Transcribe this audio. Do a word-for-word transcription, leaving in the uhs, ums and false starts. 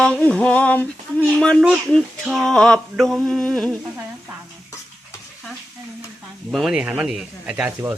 องหอมมนุษย์ชอบดม ใส่น้ำตาลไหม ฮะให้น้ำตาล เบิ่งมานี่หันมานี่อาจารย์สิเว้า